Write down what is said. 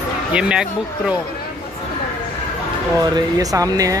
ये MacBook pro और ये सामने है।